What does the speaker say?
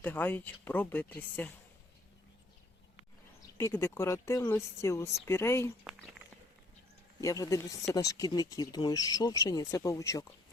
Встигають пробитися. Пік декоративності у спірей. Я вже дивлюся на шкідників. Думаю, що вже ні, це павучок.